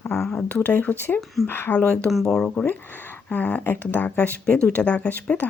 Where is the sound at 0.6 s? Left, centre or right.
Left.